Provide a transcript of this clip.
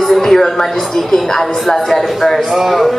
Imperial Majesty King Haile Selassie I.